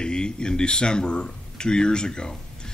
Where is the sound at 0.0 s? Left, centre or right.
Left.